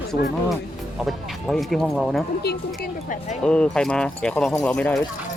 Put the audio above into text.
สวยมาก เอาไปไว้ที่ห้องเรานะ กุ้งกิ้งกุ้งกิ้งไปแขวนไว้ เออ ใครมาแอบเข้ามาห้องเราไม่ได้เว้ย